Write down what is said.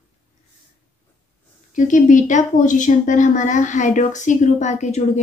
क्योंकि beta position पर हमारा हाइड्रोक्सी ग्रुप आके जुड़ गया।